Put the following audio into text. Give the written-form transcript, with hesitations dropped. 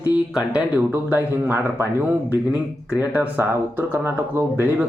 Content ಯೂಟ್ಯೂಬ್ದಾಗ ಹಿಂಗೆ ಮಾಡ್ರಪ್ಪ. ನೀವು beginning ಕ್ರಿಯೇಟರ್ಸ ಉತ್ತರ ಕರ್ನಾಟಕದವು ಬೆಳಿಬೇಕು.